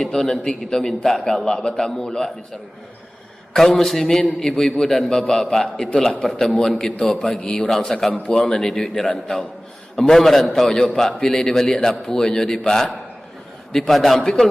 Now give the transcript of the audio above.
Kito nanti kito minta ka Allah, batamu lo di sarugo. Kaum muslimin, ibu-ibu dan bapak-bapak, itulah pertemuan kito pagi, urang sakampuang nan iduik di rantau. Ambo marantau jo, Pak, pilih di baliak dapua nyo di Padang. Tapi kalau